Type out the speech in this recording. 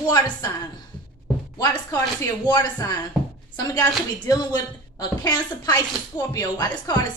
Water sign. Why this card is here? Water sign. Some of you guys could be dealing with a Cancer, Pisces, Scorpio. Why this card is